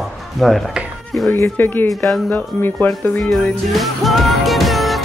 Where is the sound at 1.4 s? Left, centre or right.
Left.